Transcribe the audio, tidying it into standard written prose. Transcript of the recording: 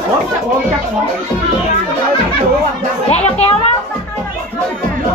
Để cho keo đó.